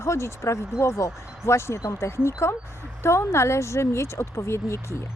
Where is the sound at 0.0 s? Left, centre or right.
Left.